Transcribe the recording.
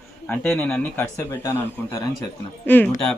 అంటే నేను అన్ని కట్సే పెట్టాను అనుకుంటారని చెప్తున్నా. 150.